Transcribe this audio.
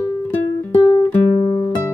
(no speech)